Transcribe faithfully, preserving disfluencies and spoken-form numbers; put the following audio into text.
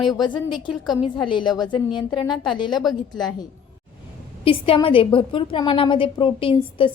वजन देखील कमी झालेलं, वजन नियंत्रणात आलेलं बघितलं आहे. पिस्त्यामध्ये भरपूर प्रमाणामध्ये प्रोटीन्स.